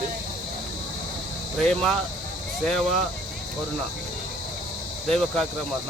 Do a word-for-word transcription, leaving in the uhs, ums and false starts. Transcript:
ప్రేమ, సేవ, కరుణ దైవ కార్యక్రమాలు.